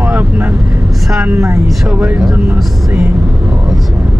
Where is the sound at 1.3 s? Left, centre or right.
Right.